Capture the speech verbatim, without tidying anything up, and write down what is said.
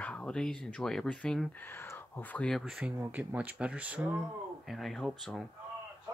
Holidays, enjoy everything. Hopefully everything will get much better soon, and I hope so.